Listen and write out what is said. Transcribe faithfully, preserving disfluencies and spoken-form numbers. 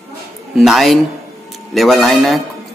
Nine, level nine है।